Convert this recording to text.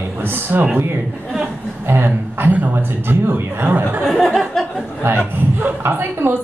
It was so weird. And I didn't know what to do, you know? Like He's like the most